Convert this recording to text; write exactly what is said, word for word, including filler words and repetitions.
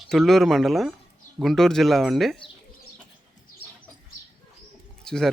తుళ్ళూరు మండలం, గుంటూరు జిల్లా అండి. చూసారు.